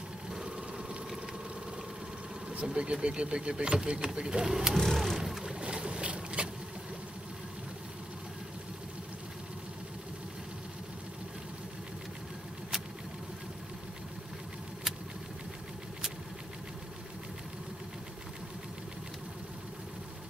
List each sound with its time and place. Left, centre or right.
2.6 s speech: right
4.7 s a sound: centre
5.1 s boat: centre
5.4 s boat: right